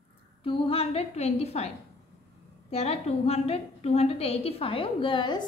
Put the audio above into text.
225. There are 200, 285 girls.